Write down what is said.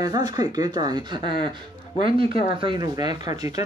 That's quite good, aye. When you get a vinyl record, you